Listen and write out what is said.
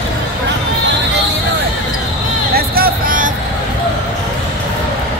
Let's go, 5.